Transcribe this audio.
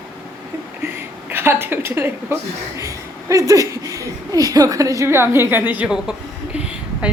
খাটে উঠে দেখবো তুই ওখানে শুবি, আমি এখানে শোবো।